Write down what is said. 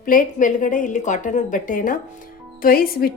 Plate ಮೇಲ್ಗಡೆ ಇಲ್ಲಿ cotton ಬಟ್ಟೆನ ತೊಯ್ಸ್ಬಿಟ್ಟು.